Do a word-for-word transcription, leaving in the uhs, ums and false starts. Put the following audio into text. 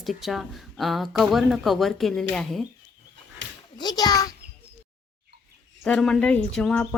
प्लास्टिकच्या कवरनं कवर केलेली आहे. तर मंडळी, जेव्हा आपण